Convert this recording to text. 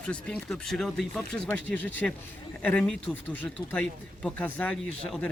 Przez piękno przyrody i poprzez właśnie życie eremitów, którzy tutaj pokazali, że